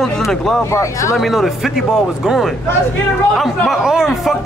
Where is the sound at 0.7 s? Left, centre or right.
Left.